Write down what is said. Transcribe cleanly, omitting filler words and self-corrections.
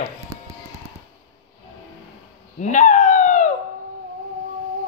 No!